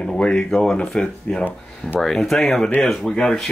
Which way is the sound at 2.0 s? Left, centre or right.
Centre.